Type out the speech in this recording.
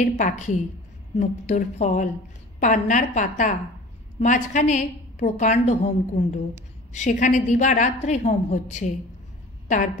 পাখি, মুক্তোর ফল, পান্নার পাতা, মাঝখানে প্রকাণ্ড হোমকুণ্ড, সেখানে দিবারাত্রি হোম হচ্ছে। তারপর।